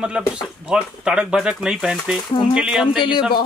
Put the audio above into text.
मतलब बहुत तड़क भड़क नहीं पहनते, उनके लिए हमने ये सब।